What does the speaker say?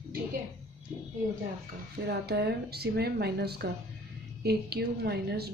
ठीक है, ये होता है आपका। फिर आता है इसी में माइनस का, a cube minus।